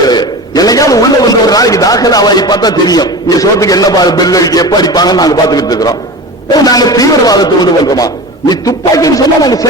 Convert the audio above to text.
என்னைக்காவது உள்ள வந்து ஒரு நாளைக்கு தாக்கல் ஆவாரி பார்த்தா தெரியும். இங்க சோத்துக்கு என்ன பெல் அடிக்க எப்ப அடிப்பாங்கன்னு நாங்க பாத்துக்கிட்டு இருக்கிறோம். நாங்க தீவிரவாதத்தை உண்டு பண்றோமா? நீ துப்பாக்கின்னு சொன்னா நாங்க.